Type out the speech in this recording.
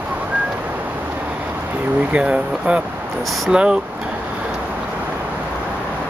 Here we go up the slope.